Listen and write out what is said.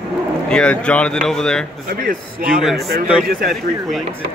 You got Jonathan over there. I'd be a slaughter if everybody just had 3 queens.